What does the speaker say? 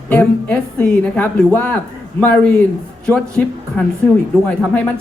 MSC นะครับ หรือว่า Marine Stewardship Council อีกด้วยทำให้มั่น